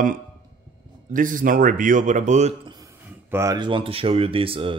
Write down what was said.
This is not a review about a boot, but I just want to show you this